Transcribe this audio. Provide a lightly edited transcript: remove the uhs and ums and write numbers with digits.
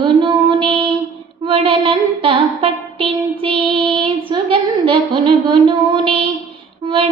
నూనె వడలంతా పట్టించి, సుగంధ పునుగు నూనె.